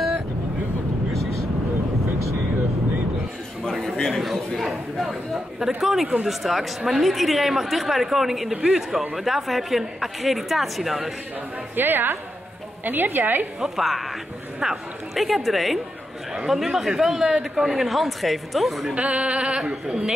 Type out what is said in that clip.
Nu van commissies, provincie, gemeente. Nou, de koning komt dus straks, maar niet iedereen mag dicht bij de koning in de buurt komen. Daarvoor heb je een accreditatie nodig. Ja. En die heb jij? Hoppa. Nou, ik heb er een. Want nu mag ik wel de koning een hand geven, toch? Nee.